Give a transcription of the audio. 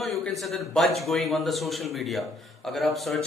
You can say that buzz going on the social media. अगर आप search